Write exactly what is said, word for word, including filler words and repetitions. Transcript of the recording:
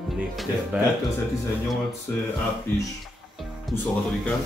Léptél be? kétezer-tizennyolc április huszonhatodikán.